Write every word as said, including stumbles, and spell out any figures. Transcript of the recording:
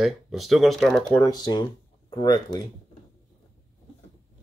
Okay, I'm still gonna start my quarter inch seam correctly.